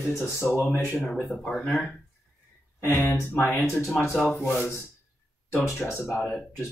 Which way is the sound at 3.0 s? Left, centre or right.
Left.